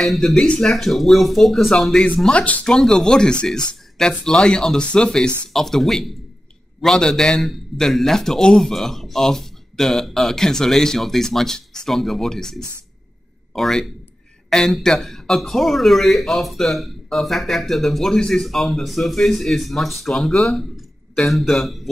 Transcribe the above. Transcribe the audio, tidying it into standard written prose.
And this lecture will focus on these much stronger vortices that's lying on the surface of the wing, rather than the leftover of the cancellation of these much stronger vortices. All right. And a corollary of the fact that the vortices on the surface is much stronger than the